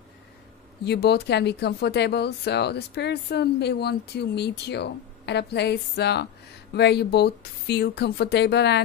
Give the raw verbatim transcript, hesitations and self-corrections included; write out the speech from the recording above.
You both can be comfortable. So this person may want to meet you at a place, uh, where you both feel comfortable and